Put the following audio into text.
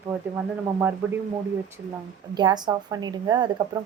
இப்போ இது வந்து நம்ம மறுபடியும் மூடி வச்சிடலாம். கேஸ் ஆஃப் பண்ணிவிடுங்க. அதுக்கப்புறம்.